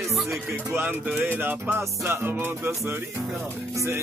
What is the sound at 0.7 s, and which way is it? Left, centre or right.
Music, right.